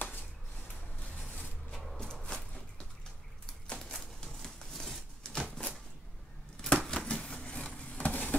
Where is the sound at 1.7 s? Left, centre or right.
Centre.